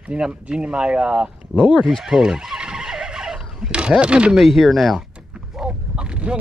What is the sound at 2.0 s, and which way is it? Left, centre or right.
Speech, centre.